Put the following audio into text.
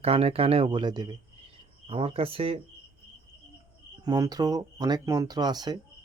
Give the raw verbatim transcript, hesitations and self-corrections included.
কানে কানেও বলে দেবে। আমার কাছে মন্ত্র, অনেক মন্ত্র আছে।